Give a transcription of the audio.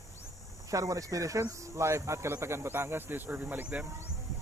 Shadow One Expeditions, live at Calatagan, Batangas. This is Irving Malicdem.